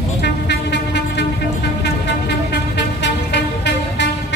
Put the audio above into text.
(no speech)